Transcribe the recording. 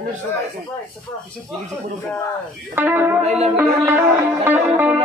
Kailan.